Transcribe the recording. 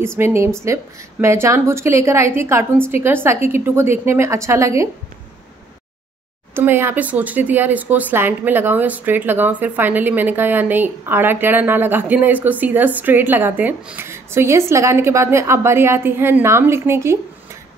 इसमें name slip मैं जानबूझ के लेकर आई थी कार्टून स्टिकर्स, ताकि किट्टू को देखने में अच्छा लगे। तो मैं यहाँ पे सोच रही थी यार इसको स्लैंट में लगाऊं या स्ट्रेट लगाऊं, फिर फाइनली मैंने कहा यार नहीं, आड़ा टेढ़ा ना लगा के ना इसको सीधा स्ट्रेट लगाते हैं। सो ये लगाने के बाद में अब बारी आती है नाम लिखने की।